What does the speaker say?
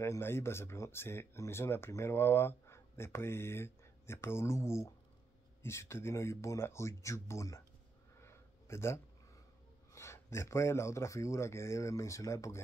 En la IPA se menciona primero Baba, después Yeye, después Oluwo, y si usted tiene Oyubona, Oyubona, ¿verdad? Después la otra figura que debe mencionar, porque